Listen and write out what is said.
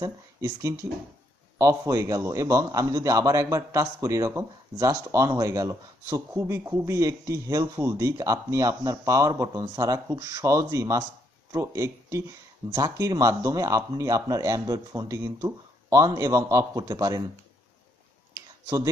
স্ক্রিনটি of হয়ে গেল এবং আমি যদি আবার একবার টাচ করি এরকম জাস্ট অন হয়ে গেল। সো খুবই খুবই একটি হেল্পফুল দিক, আপনি আপনার পাওয়ার বাটন ছাড়া খুব সহজেই মাত্র একটি ঝাঁকির মাধ্যমে আপনি আপনার অ্যান্ড্রয়েড ফোনটি কিন্তু অন এবং অফ করতে পারেন। সো।